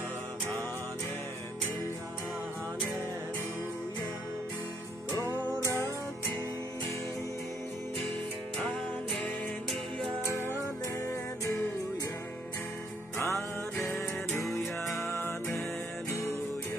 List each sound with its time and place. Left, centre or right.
5.2 s music: right
13.2 s music: left